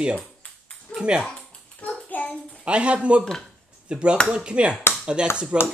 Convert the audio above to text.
You. Come here. Broken. I have more. The broken one? Come here. Oh, that's the broken.